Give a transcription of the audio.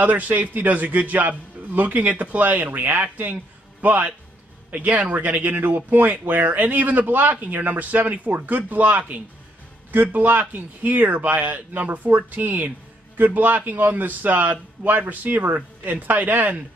Other safety does a good job looking at the play and reacting, but again, we're going to get into a point where, and even the blocking here, number 74, good blocking. Good blocking here by number 14. Good blocking on this wide receiver and tight end.